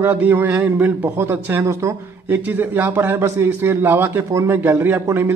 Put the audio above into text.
वगैरह दिए हुए हैं इनबिल्ट, बहुत अच्छे हैं दोस्तों। एक चीज़ यहाँ पर है बस, इस लावा के फ़ोन में गैलरी आपको नहीं मिलती।